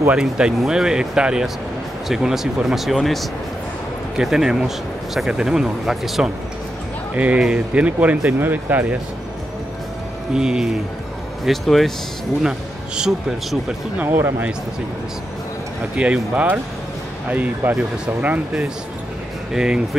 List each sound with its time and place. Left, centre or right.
0.1 s speech: centre
7.2 s speech: centre
10.3 s speech: centre
11.4 s speech: centre
12.4 s speech: centre
14.0 s speech: right
15.8 s speech: centre
19.5 s speech: centre